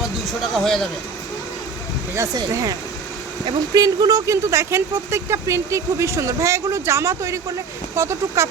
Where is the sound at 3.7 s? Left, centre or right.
Right.